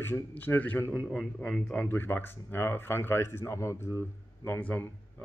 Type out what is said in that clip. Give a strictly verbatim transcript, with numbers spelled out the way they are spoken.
Durchschnittlich und, und, und, und, und durchwachsen. Ja, Frankreich, die sind auch mal ein bisschen langsam.